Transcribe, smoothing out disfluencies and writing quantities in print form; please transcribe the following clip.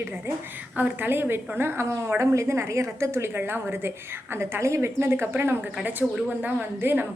அவர் தலையை வெட்டினோன்னா அவன் உடம்புலேருந்து நிறைய ரத்த துளிகள்லாம் வருது. அந்த தலையை வெட்டினதுக்கப்புறம் நமக்கு கிடைச்ச உருவம் தான் வந்து நமக்கு.